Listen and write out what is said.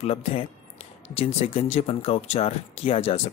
उपलब्ध हैं जिनसे गंजेपन का उपचार किया जा सकता।